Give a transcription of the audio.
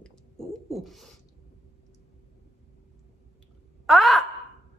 Ooh. Ah!